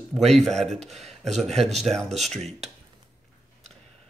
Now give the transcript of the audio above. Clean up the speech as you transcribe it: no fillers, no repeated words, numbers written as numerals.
wave at it as it heads down the street.